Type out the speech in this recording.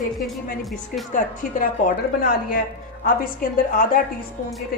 देखें जी, मैंने बिस्किट्स का अच्छी तरह पाउडर बना लिया है। अब इसके अंदर आधा टीस्पून के।